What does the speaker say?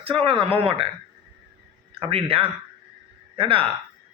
அர்ச்சனாவை நான் நம்ப மாட்டேன் அப்படின்ட்டான். ஏண்டா?